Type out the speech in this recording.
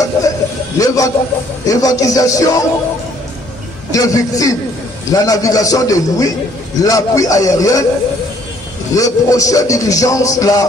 L'évacuation des victimes, la navigation de nuit, l'appui aérien, reprocher d'urgence la.